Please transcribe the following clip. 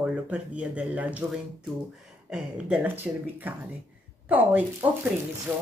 Per via della gioventù della cervicale. Poi ho preso